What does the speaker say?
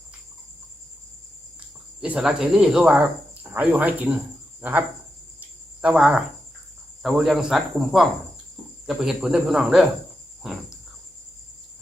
อิสระเสรีคือว่าหาอยู่ให้กินนะครับ แต่ว่าเลี้ยงสัตว์คุ้มครอง จะไปเห็ดผลได้อพี่น้องเด้อ